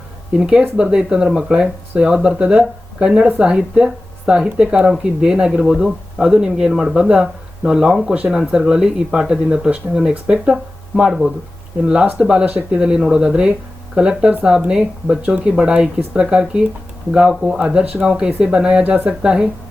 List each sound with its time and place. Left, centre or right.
0.3 s speech: centre
2.4 s speech: right
12.1 s speech: right